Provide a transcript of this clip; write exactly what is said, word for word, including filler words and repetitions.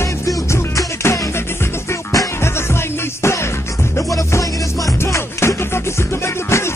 Still true to the game, making niggas feel pain as I slang these things. And what I'm slanging is my tongue. Took a fucking shit to make the business.